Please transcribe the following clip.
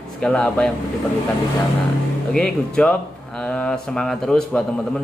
Segala apa yang diperlukan di sana. Oke, good job. Semangat terus buat teman-teman.